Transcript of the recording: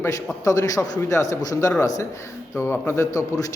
বেশ অত্যাধুনিক সব সুবিধা আছে, বসুন্ধরারও আছে। তো আপনাদের তো পুরুষ।